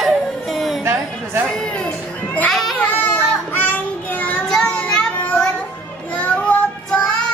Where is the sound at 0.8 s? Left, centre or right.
Right.